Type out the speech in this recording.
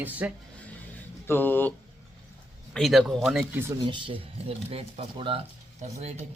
এসছে। তো এই দেখো অনেক কিছু নিয়ে এসছে, ব্রেড পাকোড়া, তারপরে এটা।